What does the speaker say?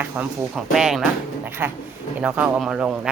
ความฟูของแป้งเนาะนะคะเดี๋ยวน้องเขาเอามาลงนะ